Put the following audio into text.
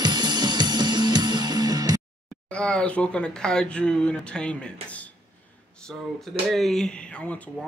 Guys, welcome to Kaiju Entertainment. So today I went to